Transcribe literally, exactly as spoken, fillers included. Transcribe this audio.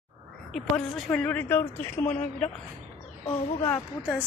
I pozdrav svima ljudi, dobrodošli u novi video. Ovoga puta.